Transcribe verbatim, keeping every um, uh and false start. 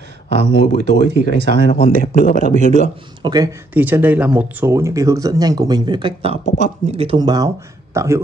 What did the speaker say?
À, ngồi buổi tối thì cái ánh sáng này nó còn đẹp nữa và đặc biệt hơn nữa. Ok, thì trên đây là một số những cái hướng dẫn nhanh của mình về cách tạo pop up những cái thông báo, tạo hiệu.